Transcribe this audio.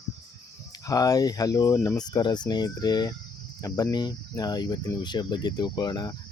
Hi, hello, ನಮಸ್ಕಾರ ಸ್ನೇಹಿತರೆ. ಬನ್ನಿ, ಇವತ್ತಿನ ವಿಷಯದ ಬಗ್ಗೆ ತಿಳ್ಕೊಳ್ಳೋಣ.